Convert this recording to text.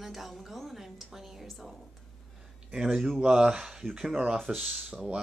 Dalmagol, and I'm 20 years old. Anna, you came to our office a while.